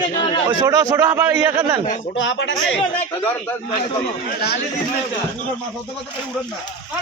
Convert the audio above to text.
ওই ছোট ছোট হাপা ইয়ে দেন। ছোট হাপাটাতে।